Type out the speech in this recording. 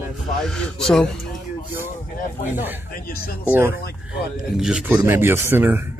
So, or you can just put maybe a thinner.